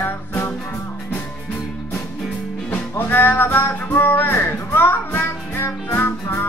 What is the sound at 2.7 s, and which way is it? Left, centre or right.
Music, left.